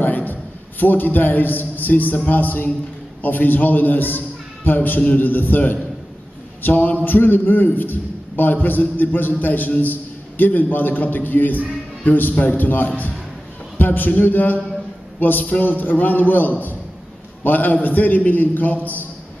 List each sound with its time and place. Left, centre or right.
0.0 s a man's voice: left